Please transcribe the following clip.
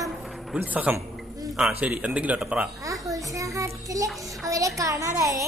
ഉത്സാഹം. ആ ശരി, എന്തെങ്കിലും കേട്ടോ പറ. ആ ഉത്സാഹത്തില് അവരെ കാണാതായേ.